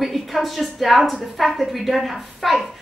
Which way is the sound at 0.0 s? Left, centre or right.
Centre.